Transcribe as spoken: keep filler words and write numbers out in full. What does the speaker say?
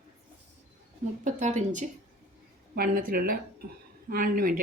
മുപ്പത്താറ് ഇഞ്ച് വണ്ണത്തിലുള്ള ആണിന് വേണ്ടി.